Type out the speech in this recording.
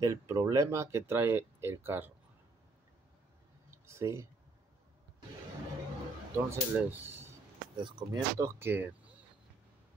Del problema que trae el carro. ¿Sí? Entonces les comento que.